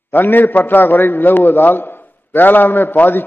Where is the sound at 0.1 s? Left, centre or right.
Left.